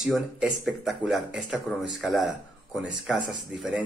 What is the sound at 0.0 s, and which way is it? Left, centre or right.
Speech, centre.